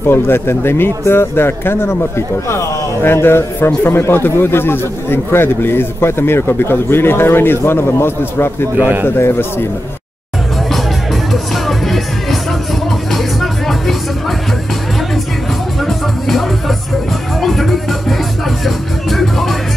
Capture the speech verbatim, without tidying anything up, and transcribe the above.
People that and they meet, uh, they are kind of normal people. And uh, from, from my point of view, this is incredibly, is quite a miracle, because really heroin is one of the most disruptive drugs Yeah. that I ever seen. The smell of piss is so strong, it smells like decent bacon. And it's getting compliments on the overspill underneath the piss station. Two pints.